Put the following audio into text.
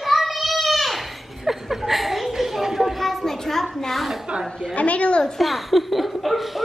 At least you can't go past my truck now. I made a little truck.